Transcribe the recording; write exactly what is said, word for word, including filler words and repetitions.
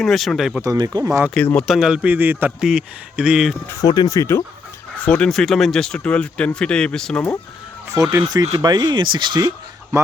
Investment అయిపోతుంది మీకు. మాకు ఇది మొత్తం కలిపి ఇది థర్టీ, ఇది fourteen feet. Fourteen ఫీట్లో మేము just twelve ten ఫీటే చేపిస్తున్నాము. Fourteen feet by sixty. మా.